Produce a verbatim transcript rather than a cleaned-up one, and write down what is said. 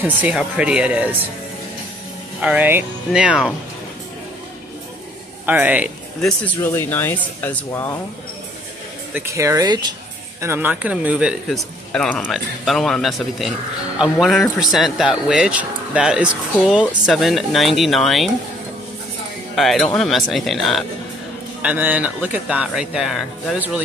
Can see how pretty it is. All right, now, all right, this is really nice as well. The carriage, and I'm not gonna move it because I don't know how much, I don't wanna mess up anything. I'm one hundred percent that witch. That is cool, seven ninety-nine. All right, I don't wanna mess anything up. And then look at that right there. That is really